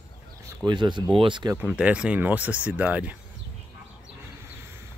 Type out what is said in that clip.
As coisas boas que acontecem em nossa cidade.